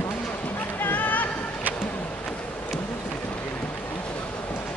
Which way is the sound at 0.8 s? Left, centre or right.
Left.